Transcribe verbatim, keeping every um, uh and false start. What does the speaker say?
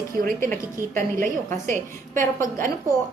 Security, nakikita nila yun kasi. Pero pag ano po,